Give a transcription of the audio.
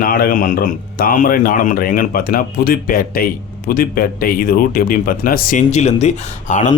நாடக மன்றம். தாமரை நாடகமன்றம் எங்கன்னு பார்த்தீங்கன்னா புதுப்பேட்டை. இது ரூட் எப்படின்னு பார்த்தீங்கன்னா செஞ்சிலேருந்து.